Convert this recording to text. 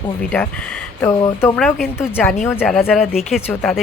মুভিটা। তো তোমরাও কিন্তু জানিও যারা যারা দেখেছো তাদের।